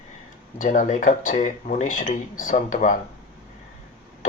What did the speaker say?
જેના લેખક છે મુનિશ્રી સંતબાલ.